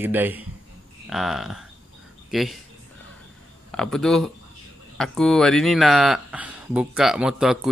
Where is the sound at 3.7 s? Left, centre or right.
Centre.